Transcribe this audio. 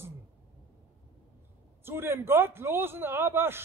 Zu dem Gottlosen aber.